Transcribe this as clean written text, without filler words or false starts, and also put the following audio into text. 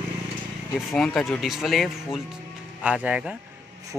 ये फ़ोन का जो डिस्प्ले है फुल आ जाएगा।